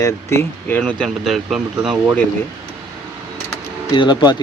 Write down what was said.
1787 kilometre தான் ஓடி இருக்குது. இதில்.